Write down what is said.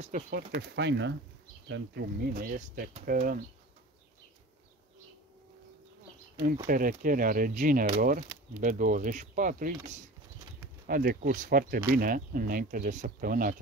Este foarte faină pentru mine este că împerecherea reginelor B24X a decurs foarte bine înainte de săptămâna.